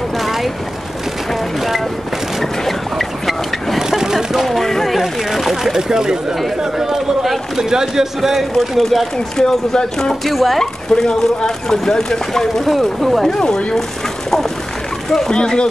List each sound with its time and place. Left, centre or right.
0.2 s vehicle: centre
2.6 s boat: centre
3.9 s vehicle: centre
4.5 s a sound: centre
4.9 s a sound: centre
6.6 s a man's voice: centre
9.4 s speech: centre
10.2 s speech: centre
10.6 s speech: centre
13.3 s speech: centre
15.0 s speech: centre
15.3 s speech: left